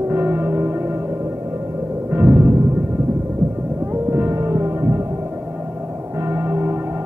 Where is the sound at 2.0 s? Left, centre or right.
Right.